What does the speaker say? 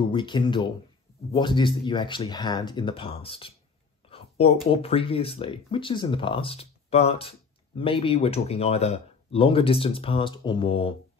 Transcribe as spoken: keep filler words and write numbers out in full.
Rekindle what it is that you actually had in the past or, or previously, which is in the past, but maybe we're talking either longer distance past or more.